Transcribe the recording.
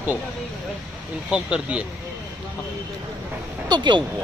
को इन्फॉर्म कर दिए तो क्या हुआ?